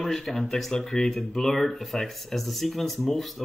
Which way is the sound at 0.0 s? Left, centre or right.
Centre.